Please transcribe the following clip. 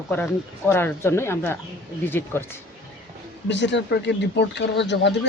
করার জন্যই আমরা ভিজিট করছি। ভিজিটের পর কি রিপোর্ট কারো জমা দিবে?